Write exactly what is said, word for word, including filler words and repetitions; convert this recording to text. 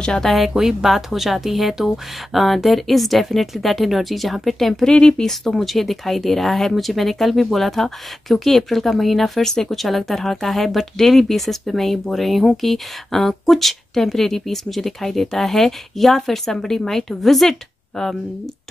जाता है, कोई बात हो जाती है, तो there is definitely that energy जहाँ पे टेम्परेरी पीस तो मुझे दिखाई दे रहा है। मुझे मैंने कल भी बोला था क्योंकि अप्रैल का महीना फिर से कुछ अलग तरह का है, but daily basis पे मैं ये बोल रही हूँ कि uh, कुछ टेम्परेरी पीस मुझे दिखाई देता है, या फिर somebody might visit.